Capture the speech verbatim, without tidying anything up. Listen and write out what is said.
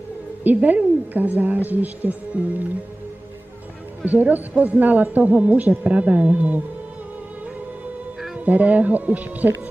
I Verunka září štěstím, že rozpoznala toho muže pravého, kterého už před.